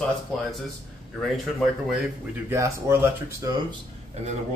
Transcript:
Size appliances, your range hood microwave, we do gas or electric stoves, and then the world.